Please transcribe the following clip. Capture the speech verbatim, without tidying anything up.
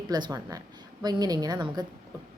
Plus one nine. അപ്പോൾ ഇങ്ങനെ ഇങ്ങനെ നമുക്ക്.